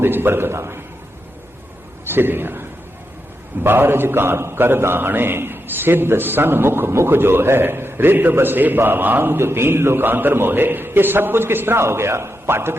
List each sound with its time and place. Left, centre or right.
0.0 s a man's voice: right
2.0 s a man's voice: right